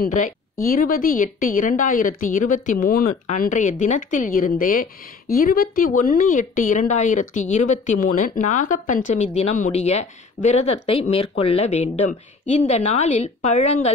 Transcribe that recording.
20/8/2023 அன்றைய தினத்தில் இருந்து 21/8/2023 நாகப்பஞ்சமி தினம் முடிய விரதத்தை மேற்கொள்ள வேண்டும். இந்த நாளில் பழங்கள்.